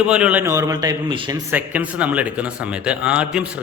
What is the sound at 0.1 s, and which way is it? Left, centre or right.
A man's voice, centre.